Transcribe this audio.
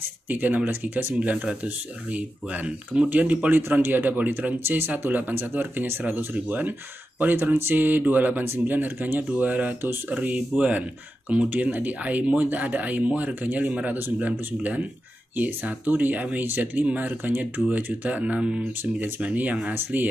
316 GB 900 ribuan. Kemudian di Polytron dia ada Polytron C181 harganya 100 ribuan. Polytron C289 harganya 200 ribuan. Kemudian di Aimo ada Aimo harganya 599. Y1 di Aimo Z5 harganya 2.699 ini yang asli.